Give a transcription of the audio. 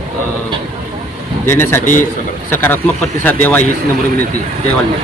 देण्यासाठी सकारात्मक प्रतिसाद द्यावा हीच नम्र विनंती. जय वाल्मिकी.